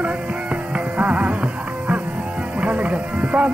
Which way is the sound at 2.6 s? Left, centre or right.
Right.